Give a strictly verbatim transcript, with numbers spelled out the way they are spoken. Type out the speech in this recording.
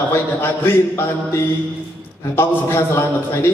អ្វីដែលអាចរៀនបានពីអង្គសិក្ខាសាលានៅថ្ងៃនេះ។